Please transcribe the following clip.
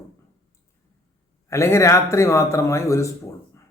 അല്ലെങ്കിൽ രാത്രി മാത്രമായി 1 സ്പൂൺ.